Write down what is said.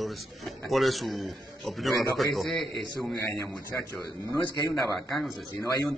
¿Cuál es su opinión al respecto? Ese es un engaño, muchachos. No es que hay una vacancia, sino hay un